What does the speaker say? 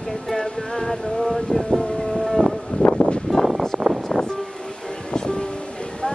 Que trae un arroyo. Escucha, siente, respira.